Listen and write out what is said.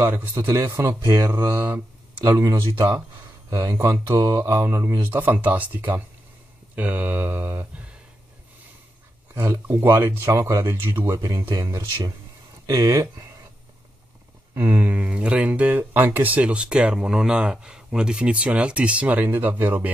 Questo telefono per la luminosità, in quanto ha una luminosità fantastica, uguale diciamo a quella del G2 per intenderci, e rende, anche se lo schermo non ha una definizione altissima, rende davvero bene.